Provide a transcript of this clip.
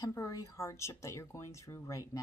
Temporary hardship that you're going through right now.